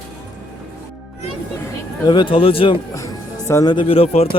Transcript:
Evet halacığım, senle de bir röportaj.